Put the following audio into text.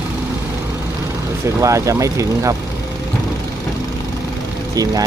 รู้สึกว่าจะไม่ถึงครับ ทีมงาน